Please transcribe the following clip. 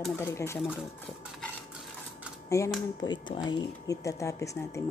Madali lang siya maluto. Ayan naman po, ito ay itatapis natin.